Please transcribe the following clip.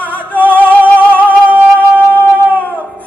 Love.